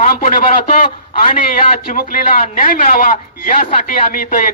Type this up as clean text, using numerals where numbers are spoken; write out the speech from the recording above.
ठामपणे उभा राहतो आणि या चिमुकलीला न्याय मिळावा यासाठी आम्ही इथं.